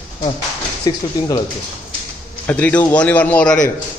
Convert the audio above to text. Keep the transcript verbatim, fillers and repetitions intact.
Six fifteen colour three two only one more ready.